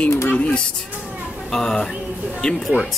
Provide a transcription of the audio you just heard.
Released imports.